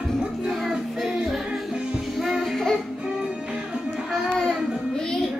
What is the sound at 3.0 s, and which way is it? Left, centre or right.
Music, centre.